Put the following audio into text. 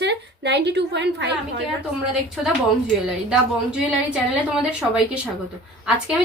92.5। আমি কেয়া, তোমরা দেখছো the Bong jewellery. The Bong jewellery চ্যানেলে তোমাদের সবাইকে স্বাগত। আজকে আমি